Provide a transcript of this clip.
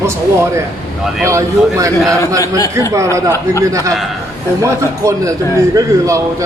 มสวเนี่ย นอนเร็ว พออายุมันขึ้นมาระดับหนึ่งเนี่ยนะครับ ผมว่าทุกคนเนี่ยจะมีก็คือเราจะ